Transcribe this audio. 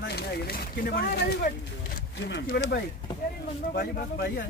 किन्ने बने? जी मैम। किन्ने बने भाई? भाई, बस भाई।